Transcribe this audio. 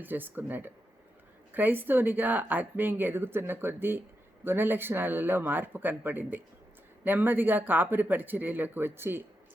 చేసుకున్నాడు. క్రైస్తవునిగా ఆత్మీయంగా ఎదుగుతున్న కొద్దీ గుణలక్షణాలలో మార్పు కనపడింది. నెమ్మదిగా కాపరి పరిచర్యలోకి వచ్చి.